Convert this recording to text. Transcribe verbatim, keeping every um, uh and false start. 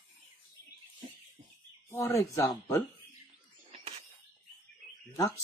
For example, Nux.